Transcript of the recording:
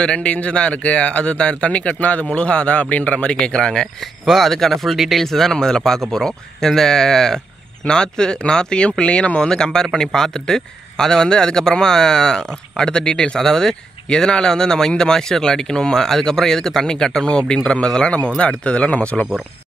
2 inch தான் இருக்குது, அது தண்ணி கட்டினா அது முழுகாதா அப்படின்ற மாதிரி கேட்குறாங்க. இப்போ அதுக்கான ஃபுல் டீட்டெயில்ஸ் தான் நம்ம இதில் பார்க்க போகிறோம். இந்த நாற்றையும் பிள்ளையும் நம்ம வந்து கம்பேர் பண்ணி பார்த்துட்டு அதை வந்து அதுக்கப்புறமா அடுத்த டீட்டெயில்ஸ், அதாவது எதனால் வந்து நம்ம இந்த மாய்ஸ்சரில் அடிக்கணும், அதுக்கப்புறம் எதுக்கு தண்ணி கட்டணும் அப்படின்ற மாதிரிலாம் நம்ம வந்து அடுத்ததெல்லாம் நம்ம சொல்ல போகிறோம்.